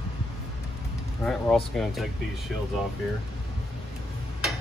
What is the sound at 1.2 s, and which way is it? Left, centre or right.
Speech, centre.